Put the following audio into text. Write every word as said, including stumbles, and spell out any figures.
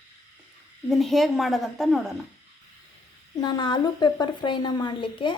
ಇದನ್ನು ಹೇಗೆ ಮಾಡೋದಂತ ನೋಡೋಣ. ನಾನು ಆಲೂ ಪೆಪ್ಪರ್ ಫ್ರೈನ ಮಾಡಲಿಕ್ಕೆ.